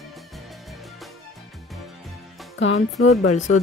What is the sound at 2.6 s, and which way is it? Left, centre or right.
Speech, left.